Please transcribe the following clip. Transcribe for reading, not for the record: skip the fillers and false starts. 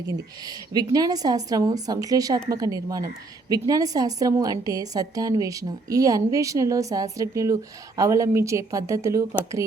జరిగింది. విజ్ఞాన శాస్త్రము సంశ్లేషాత్మక నిర్మాణం. విజ్ఞాన శాస్త్రము అంటే సత్యాన్వేషణ. ఈ అన్వేషణలో శాస్త్రజ్ఞులు అవలంబించే పద్ధతులు, ప్రక్రియ.